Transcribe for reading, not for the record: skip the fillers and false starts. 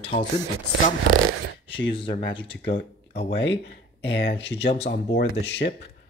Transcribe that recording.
Talzin, but somehow she uses her magic to go away, and she jumps on board the ship.